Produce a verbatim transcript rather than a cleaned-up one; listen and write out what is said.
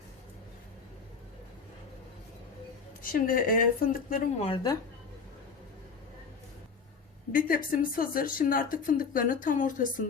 Şimdi e, fındıklarım vardı. Bir tepsimiz hazır. Şimdi artık fındıklarını tam ortasından